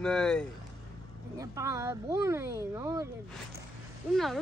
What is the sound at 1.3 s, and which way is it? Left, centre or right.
Speech, centre.